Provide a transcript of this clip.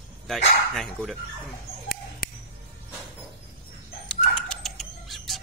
Đây, hai thằng cu được.